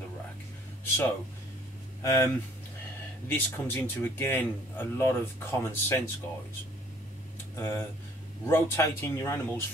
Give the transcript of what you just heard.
The rack. So this comes into, again, a lot of common sense, guys. Rotating your animals.